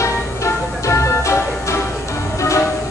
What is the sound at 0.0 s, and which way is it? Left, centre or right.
Music, left.